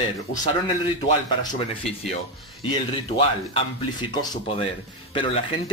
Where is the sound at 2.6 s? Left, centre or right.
Centre.